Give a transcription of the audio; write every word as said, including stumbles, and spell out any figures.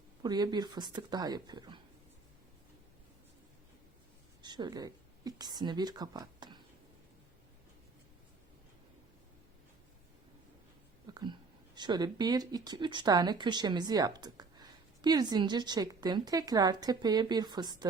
Buraya bir fıstık daha yapıyorum. Şöyle ikisini bir kapattım. Bakın şöyle bir, iki, üç tane köşemizi yaptık. Bir zincir çektim. Tekrar tepeye bir fıstık.